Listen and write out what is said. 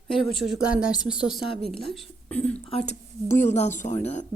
Merhaba çocuklar, dersimiz sosyal bilgiler. Artık bu yıldan sonra